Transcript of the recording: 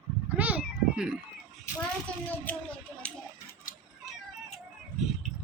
আমি। হুম।